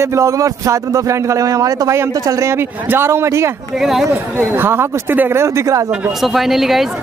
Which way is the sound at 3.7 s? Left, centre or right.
Centre.